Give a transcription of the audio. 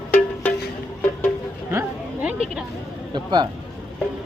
வேண்டிக்கிறேன். எப்ப?